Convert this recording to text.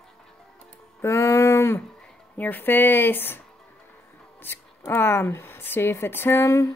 Boom. In your face. See if it's him.